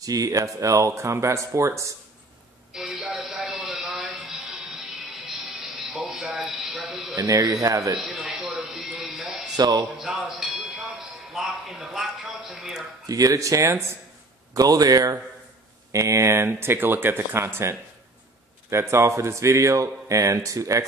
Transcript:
GFL Combat Sports. And there you have it. So, if you get a chance, go there and take a look at the content. That's all for this video, and to